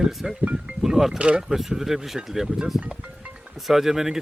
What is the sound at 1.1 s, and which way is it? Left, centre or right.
Speech, right.